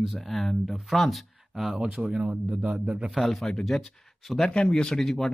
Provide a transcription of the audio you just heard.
And France also, the Rafale fighter jets. So that can be a strategic partnership.